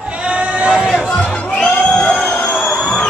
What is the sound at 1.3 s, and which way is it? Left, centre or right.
Music, left.